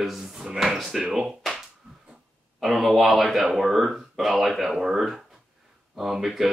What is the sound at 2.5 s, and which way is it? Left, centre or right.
A man's voice, centre.